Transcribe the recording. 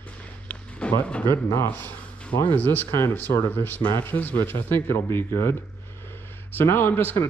But good enough. As long as this kind of sort of matches, which I think it'll be good. So now I'm just gonna